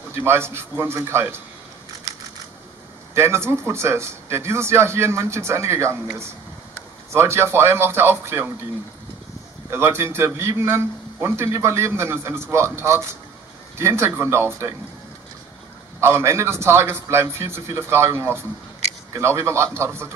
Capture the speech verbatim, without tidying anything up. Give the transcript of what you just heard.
Und die meisten Spuren sind kalt. Der N S U-Prozess, der dieses Jahr hier in München zu Ende gegangen ist, sollte ja vor allem auch der Aufklärung dienen. Er sollte den Hinterbliebenen und den Überlebenden des N S U-Attentats die Hintergründe aufdecken. Aber am Ende des Tages bleiben viel zu viele Fragen offen, genau wie beim Attentat auf Doktor